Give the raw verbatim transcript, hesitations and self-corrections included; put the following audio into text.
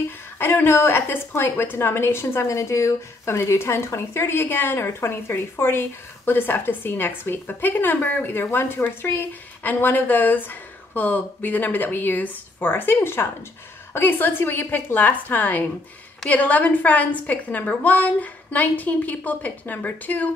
I don't know at this point what denominations I'm gonna do. If I'm gonna do ten, twenty, thirty again, or twenty, thirty, forty. We'll just have to see next week. But pick a number, either one, two, or three, and one of those will be the number that we use for our savings challenge. Okay, so let's see what you picked last time. We had eleven friends pick the number one, nineteen people picked number two,